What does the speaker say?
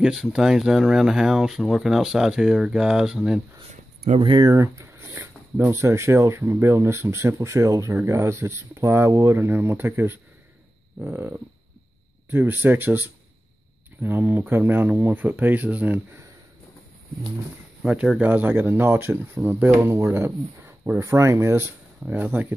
Get some things done around the house and working outside here, guys. And then over here, building a set of shelves from a building. There's some simple shelves here, guys. It's plywood, and then I'm gonna take this 2 by 6s, and I'm gonna cut them down to 1 foot pieces. And right there, guys, I got a notch it from a building where the frame is. I think.